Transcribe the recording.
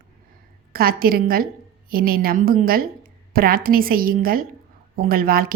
காத்திருங்கள், என்னை நம்புங்கள், பிரார்த்தனை செய்யுங்கள். உங்கள் வாழ்க்கை.